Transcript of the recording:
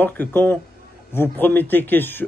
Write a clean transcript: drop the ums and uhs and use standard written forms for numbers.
Que quand vous promettez